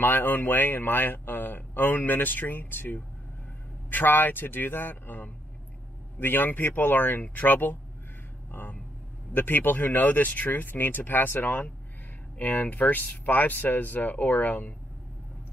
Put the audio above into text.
My own way in my own ministry to try to do that. The young people are in trouble. The people who know this truth need to pass it on. And verse 5 says,